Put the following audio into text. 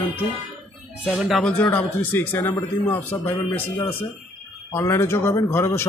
2700336। এই নাম্বারটিতে হোয়াটসঅ্যাপ, ভাইবার, মেসেঞ্জার আছে। অনলাইনে যোগ হবেন, ঘরে বসে।